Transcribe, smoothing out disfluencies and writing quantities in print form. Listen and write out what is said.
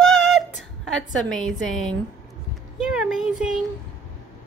What? That's amazing. You're amazing.